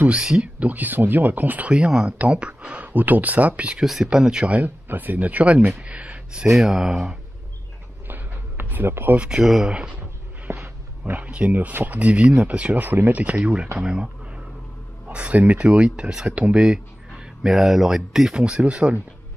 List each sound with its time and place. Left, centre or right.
0.1 s speech: centre
0.6 s speech: right
1.8 s speech: centre
2.8 s speech: right
3.8 s speech: centre
4.5 s speech: right
6.5 s speech: centre
8.1 s a sound: right
9.3 s speech: centre
10.6 s wild animals: right
11.2 s speech: right
16.6 s speech: centre
18.4 s speech: centre